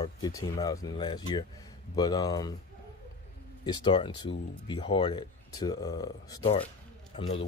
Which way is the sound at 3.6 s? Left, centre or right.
Centre.